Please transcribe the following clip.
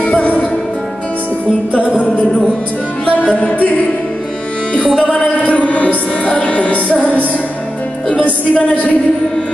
Se juntaban de noche en la cantina y jugaban al truco hasta el cansancio. Tal vez sigan allí.